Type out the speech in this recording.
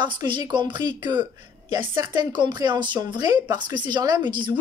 Parce que j'ai compris qu'il y a certaines compréhensions vraies, parce que ces gens-là me disent.